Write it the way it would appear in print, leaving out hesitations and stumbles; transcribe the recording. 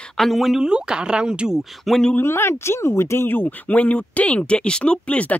And when you look around you, when you imagine within you, when you think there is no place that